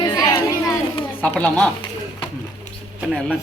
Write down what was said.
சாப்பிடலாமா? ம். எல்லாம்.